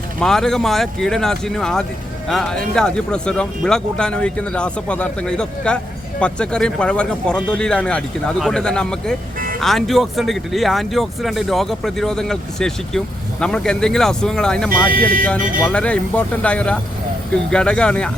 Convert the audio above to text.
മാരകമായ കീടനാശിനിയും അതിൻ്റെ അതിപ്രസരം, വിള കൂട്ടാൻ ഉപയോഗിക്കുന്ന രാസപദാർത്ഥങ്ങൾ, ഇതൊക്കെ പച്ചക്കറിയും പഴവർഗ്ഗം പുറന്തൊലിയിലാണ് അടിക്കുന്നത്. അതുകൊണ്ട് തന്നെ നമുക്ക് ആൻറ്റി ഓക്സിഡൻറ്റ് കിട്ടില്ല. ഈ ആൻറ്റി ഓക്സിഡൻറ്റ് രോഗപ്രതിരോധങ്ങൾക്ക് ശേഷിക്കും. നമ്മൾക്ക് എന്തെങ്കിലും അസുഖങ്ങൾ അതിനെ മാറ്റിയെടുക്കാനും വളരെ ഇമ്പോർട്ടൻ്റ് ആയൊരു ഘടകമാണ്.